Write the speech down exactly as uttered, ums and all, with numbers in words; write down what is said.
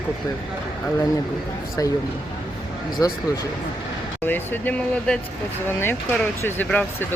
Купив, але не буду. Все йому. Заслужив. Але сьогодні молодець подзвонив, коротше, зібрав всі.